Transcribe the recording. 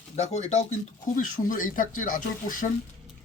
দেখো, এটাও কিন্তু খুবই সুন্দর। এই থাকছে এর আঁচল পোর্শন।